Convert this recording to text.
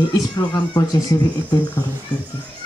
इस प्रोग्राम को जैसे भी अटेंड करो करके।